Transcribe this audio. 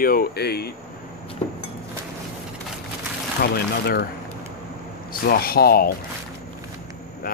08. Probably another. This is a hall.